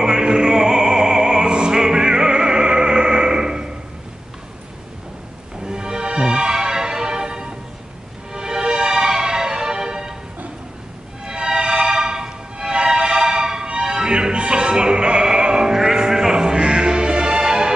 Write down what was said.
De grâce bien. Rien que ce soit là, je suis assis.